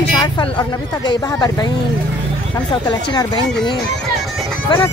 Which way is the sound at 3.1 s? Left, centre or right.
Centre.